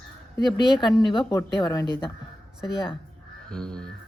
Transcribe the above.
இது அப்படியே கண்டினியூவாக போட்டே வர வேண்டியது தான். சரியா? ம்.